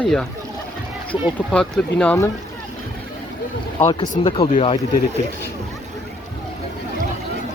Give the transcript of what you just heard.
Ya şu otoparklı binanın arkasında kalıyor Aydid Elektrik.